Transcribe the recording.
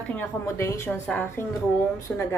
Aking accommodation, sa aking room. So,